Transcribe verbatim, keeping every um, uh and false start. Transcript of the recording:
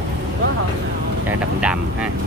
Cho đầm đầm ha.